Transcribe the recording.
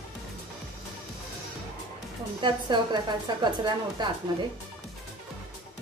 कोणत्याच प्रकारचा कचरा नव्हता आतमध्ये.